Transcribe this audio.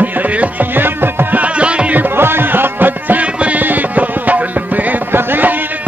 ڪري جيئن جاني ڀايان بچي ۾ ايندو، دل ۾ دليل.